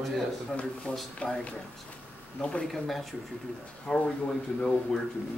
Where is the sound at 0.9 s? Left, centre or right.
Left.